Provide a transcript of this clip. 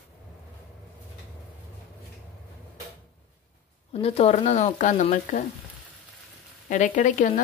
ഒന്ന് തുറന്ന് നോക്കാം നമ്മൾക്ക്. ഇടയ്ക്കിടയ്ക്കൊന്ന്.